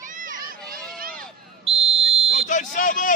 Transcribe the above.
Well done, Salvo!